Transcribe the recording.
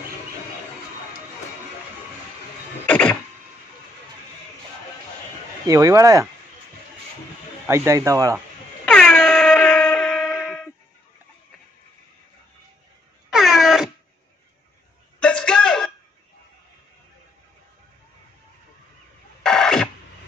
ایہہ اوہی والا آ، ایداں ایداں والا۔